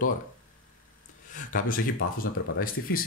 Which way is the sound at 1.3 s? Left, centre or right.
Left.